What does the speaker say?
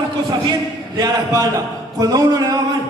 Las cosas bien, le da la espalda. Cuando a uno le va mal,